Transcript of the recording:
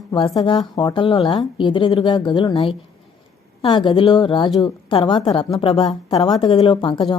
వరుసగా హోటల్లోలా ఎదురెదురుగా గదులున్నాయి. ఆ గదిలో రాజు, తర్వాత రత్నప్రభ, తర్వాత గదిలో పంకజం.